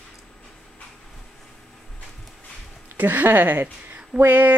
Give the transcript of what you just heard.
Good. Where